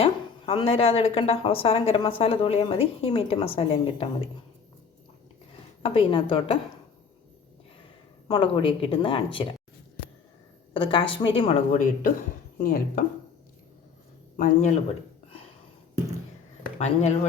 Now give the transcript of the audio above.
അന്നേരം അതെടുക്കണ്ട, അവസാനം ഗരം മസാല തുള്ളിയാൽ മതി. ഈ മീറ്റ് മസാലയും കിട്ടാൽ മതി. അപ്പോൾ ഇതിനകത്തോട്ട് മുളക് പൊടിയൊക്കെ ഇടുന്ന കാണിച്ചു തരാം. അത് കാശ്മീരി മുളക് പൊടി ഇട്ടു. ഇനി അല്പം മഞ്ഞൾ പൊടി.